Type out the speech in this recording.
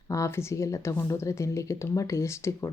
ಆಫೀಸಿಗೆಲ್ಲ ತೊಗೊಂಡೋದ್ರೆ ತಿನ್ನಲಿಕ್ಕೆ ತುಂಬ ಟೇಸ್ಟಿ ಕೂಡ.